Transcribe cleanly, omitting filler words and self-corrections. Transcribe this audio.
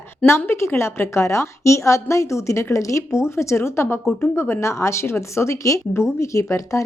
ನಂಬಿಕೆಗಳ ಪ್ರಕಾರ ಈ 15 ದಿನಗಳಲ್ಲಿ ಪೂರ್ವಜರು ತಮ್ಮ ಕುಟುಂಬವನ್ನ ಆಶೀರ್ವದಿಸೋದಕ್ಕೆ ಭೂಮಿಗೆ ಬರ್ತಾರೆ.